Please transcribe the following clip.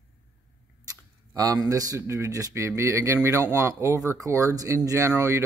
This would just be a B. Again, we don't want overchords in general. You